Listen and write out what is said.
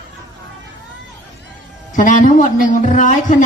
คะแนนทั้งหมด 100 คะแนน